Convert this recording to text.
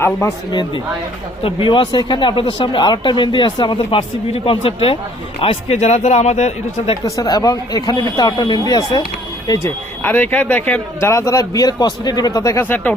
আলমাস মেহেন্দি। তো ভিউয়ার্স, এখানে আপনাদের সামনে আরেকটা মেহেন্দি আছে আমাদের পার্সি বিউটি কনসেপ্টে। আজকে যারা যারা আমাদের ইউটিউব চ্যানেল দেখতেছেন এবং এখানে ভিতরে আরেকটা মেহেন্দি আছে, এই যে। আর এখানে দেখেন, যারা যারা বিয়ের কসমেটিক নেবেন তাদের কাছে একটা।